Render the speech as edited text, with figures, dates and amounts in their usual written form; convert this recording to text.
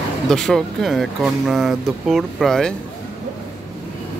দর্শক, এখন দুপুর প্রায়।